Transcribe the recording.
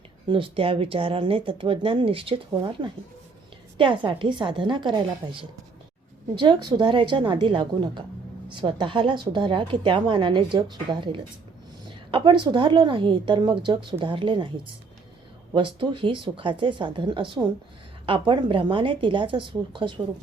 नुसत्या विचाराने तत्त्वज्ञान निश्चित होणार नाही, त्यासाठी साधना करायला पाहिजे. जग सुधारायच्या नादी लागू नका. स्वतःला सुधारा की त्या मानाने जग सुधारेलच. आपण सुधारलो नाही तर मग जग सुधारले नाहीच. वस्तू ही सुखाचे साधन असून आपण भ्रमाने तिलाच सुखस्वरूप.